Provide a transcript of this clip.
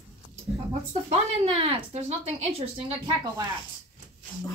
But what's the fun in that? There's nothing interesting to cackle at.